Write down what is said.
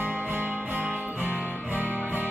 (no speech)